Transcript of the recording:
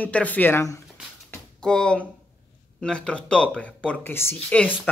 Interfieran con nuestros topes, porque si